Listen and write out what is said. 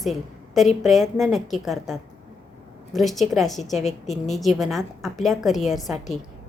असेल तरी प्रयत्न नक्की करतात. वृश्चिक राशीच्या व्यक्तींनी जीवनात आपल्या करिअरसाठी.